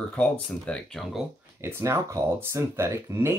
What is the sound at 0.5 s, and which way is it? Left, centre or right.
Speech, centre.